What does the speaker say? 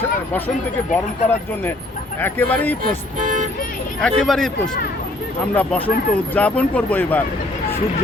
বসন্তকে বরণ করার জন্য একেবারেই প্রস্তুত, একেবারেই প্রস্তুত। আমরা বসন্ত উদযাপন করব এবার সূর্য।